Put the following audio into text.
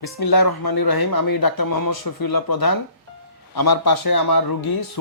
বিসমিল্লাহির রহমানির রহিম। আমি ডাক্তার মোহাম্মদ শফিউল্লাহ প্রধান। আমার পাশে আমার রুগী।